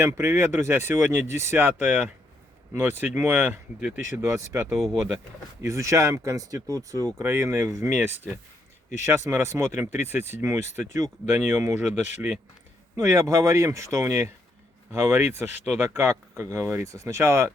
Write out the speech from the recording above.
Всем привет, друзья! Сегодня 10.07.2025 года. Изучаем Конституцию Украины вместе. И сейчас мы рассмотрим 37-ю статью, до нее мы уже дошли. Ну и обговорим, что в ней говорится, что да как, как говорится. Сначала